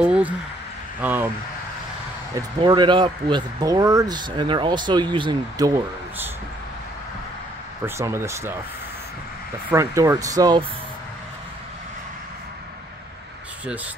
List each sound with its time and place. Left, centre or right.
0.0 s a sound: centre
1.0 s speech: centre
2.3 s speech: centre
7.8 s speech: centre
9.7 s speech: centre